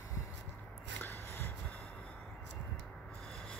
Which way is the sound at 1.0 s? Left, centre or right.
Left.